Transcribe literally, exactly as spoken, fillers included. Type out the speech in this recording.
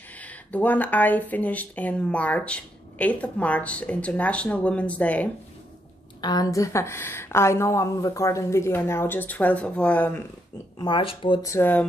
The one I finished in March, eighth of March, International Women's Day. And I know I'm recording video now, just twelfth of um, March, but um,